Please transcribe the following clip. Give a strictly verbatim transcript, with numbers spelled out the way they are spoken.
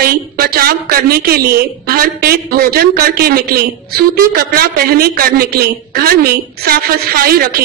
बचाव करने के लिए भर पेट भोजन करके निकलें, सूती कपड़ा पहने कर निकलें, घर में साफ सफाई रखें।